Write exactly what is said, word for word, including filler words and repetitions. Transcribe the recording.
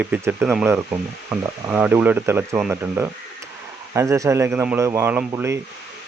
പ്പിച്ചിട്ട് നമ്മൾ ഇറക്കുന്നു. കണ്ടോ, അടിപൊളിയായിട്ട് തിളച്ച് വന്നിട്ടുണ്ട്. അതിനുശേഷം അതിലേക്ക് നമ്മൾ വാളംപുളി.